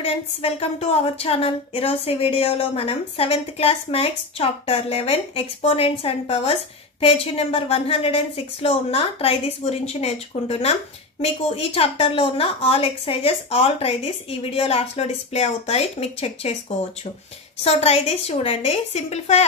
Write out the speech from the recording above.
Students, welcome to our channel. ఈరోజు ఈ వీడియోలో మనం 7th class maths chapter 11 exponents and powers page number 106లో ఉన్న ట్రై this గురించి నేర్చుకుంటున్నాం. మీకు ఈ చాప్టర్లో ఉన్న all exercises, all try this ఈ వీడియో లాస్ట్లో డిస్ప్లే అవుతాయి, మీకు చెక్ చేసుకోవచ్చు. So try this చూడండి. సింప్లిఫై.